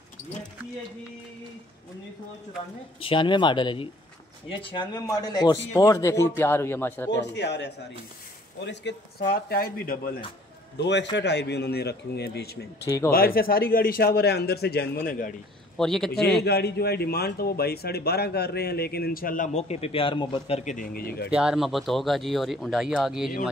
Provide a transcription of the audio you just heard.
ये अच्छी है जी, 1994। 96 मॉडल है जी। ये 96 मॉडल। और स्पोर्ट्स देखनी तैयार हुई है माशाल्लाह, प्यारी। तैयार है सारी और इसके साथ टायर भी डबल है, दो एक्स्ट्रा टायर भी उन्होंने रखे हुए हैं बीच में। ठीक है। बाहर से सारी गाड़ी शावर है, अंदर से जेन्युइन है गाड़ी। और ये कितने? ये गाड़ी जो है डिमांड तो वो भाई 12.5 कर रहे हैं, लेकिन इंशाल्लाह मौके पे प्यार मोहब्बत करके देंगे ये गाड़ी। प्यार मोहब्बत होगा जी। और हुंडई आ गई है जी।